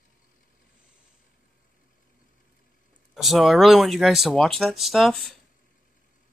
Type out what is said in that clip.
So I really want you guys to watch that stuff.